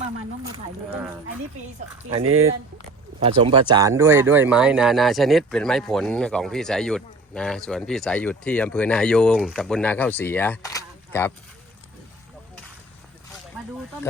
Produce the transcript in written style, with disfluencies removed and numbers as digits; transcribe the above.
มาน้องมาถ่ายรูปอันนี้ปี อันนี้ ผสมผสานด้วยไม้นานาชนิดเป็นไม้ผลของพี่สายหยุดนะสวนพี่สายหยุดที่อำเภอนายงตำบลนาข้าวเสีย ครับ มาดูต้น